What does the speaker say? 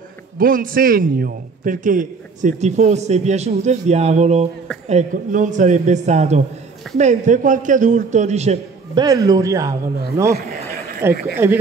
Buon segno, perché se ti fosse piaciuto il diavolo, ecco, non sarebbe stato. Mentre qualche adulto dice bello diavolo, no? Ecco,